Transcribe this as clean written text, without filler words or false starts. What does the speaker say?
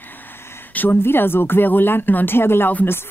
Schon wieder so Querulanten und hergelaufenes